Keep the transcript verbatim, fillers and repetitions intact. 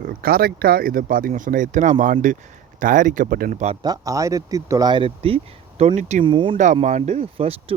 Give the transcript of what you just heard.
கரெக்டாக இதை பார்த்தீங்கன்னு சொன்னால் எத்தனாம் ஆண்டு தயாரிக்கப்பட்டேன்னு பார்த்தா ஆயிரத்தி தொள்ளாயிரத்தி தொண்ணூற்றி மூன்றாம் ஆண்டு ஃபஸ்ட்டு.